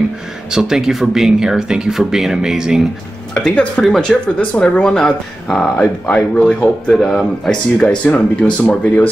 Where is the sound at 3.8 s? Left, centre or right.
Centre.